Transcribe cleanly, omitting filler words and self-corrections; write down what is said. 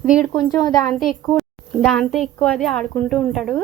వీడు కొంచెం దాంతో ఎక్కువ అది ఆడుకుంటూ ఉంటాడు.